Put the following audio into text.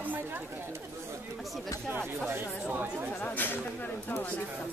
Ma sì, perché.